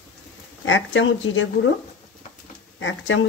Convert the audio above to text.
1 চামচ জিরে গুঁড়ো, 1 চামচ।